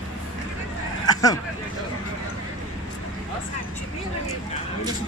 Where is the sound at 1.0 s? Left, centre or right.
Centre.